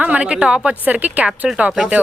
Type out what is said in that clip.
మనకి టాప్ వచ్చేసరికి capsule top అయితే.